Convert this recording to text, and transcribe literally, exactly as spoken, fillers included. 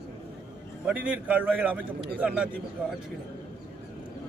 வடிநீர் கால்வாய்கள் அமைக்கப்பட்டது அதிமுக ஆட்சியில்.